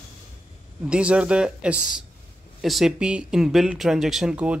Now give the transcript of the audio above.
These are the SAP inbuilt transaction code.